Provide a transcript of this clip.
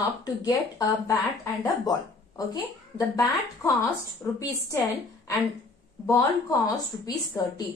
To get a bat and a ball. Okay, the bat cost rupees 10 and ball cost rupees 30.